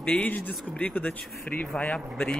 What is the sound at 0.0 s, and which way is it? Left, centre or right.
A man's voice, left.